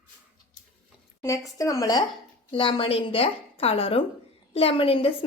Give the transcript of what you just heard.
Next നമ്മൾ ലെമണിന്റെ കളറും ലെമണിന്റെ.